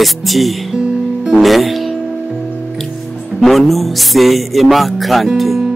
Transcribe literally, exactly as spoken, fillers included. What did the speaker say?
Vestine. Mon nom, c'est Emma Kante.